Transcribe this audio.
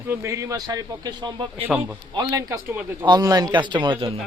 মেহরিমা শাড়ির পক্ষে সম্ভব এবং অনলাইন কাস্টমারদের জন্য। অনলাইন কাস্টমারের জন্য।